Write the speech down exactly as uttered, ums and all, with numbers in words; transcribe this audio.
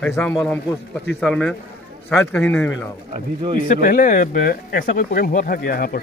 ऐसा मॉल हमको पच्चीस साल में शायद कहीं नहीं मिला होगा। अभी जो इससे पहले ऐसा कोई प्रोग्राम हुआ था क्या यहाँ पर?